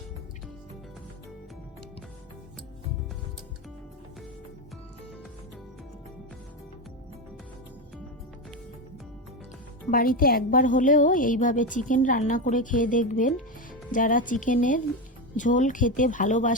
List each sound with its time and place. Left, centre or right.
9.9 s a woman's voice: left